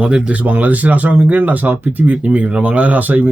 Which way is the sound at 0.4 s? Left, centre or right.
Right.